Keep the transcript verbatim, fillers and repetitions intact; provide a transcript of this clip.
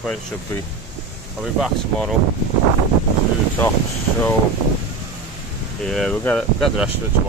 Where it should be. I'll be back tomorrow to do the tops, so yeah, we'll get, get the rest of it tomorrow.